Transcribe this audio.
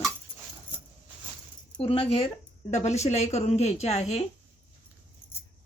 पूर्ण घेर डबल शिलाई करून घ्यायची आहे.